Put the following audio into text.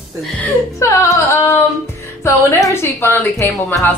So whenever she finally came over my house.